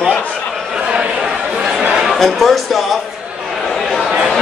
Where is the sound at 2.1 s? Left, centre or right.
Centre.